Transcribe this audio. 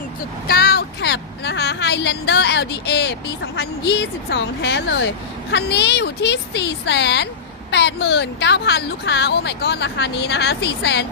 1.9 cab นะคะ Highlander LDA ปี 2022 แท้เลย คันนี้อยู่ที่ 489,000 ลูกค้า oh my god ราคานี้นะคะ